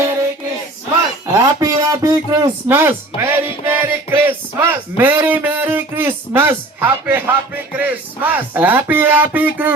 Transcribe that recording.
Christmas. Happy happy Christmas. Merry merry Christmas. Merry merry Christmas. Happy happy Christmas. Happy happy.